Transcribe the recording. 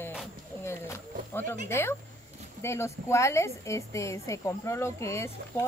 En el otro video, de los cuales se compró lo que es